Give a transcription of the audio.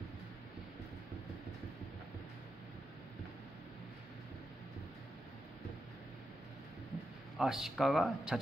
足利。